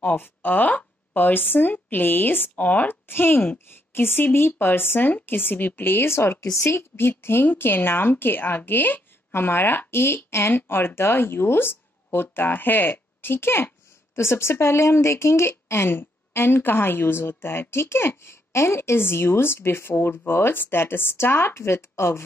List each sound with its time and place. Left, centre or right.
0.0 s speech: left
3.1 s a woman's voice: left
14.1 s a woman's voice: left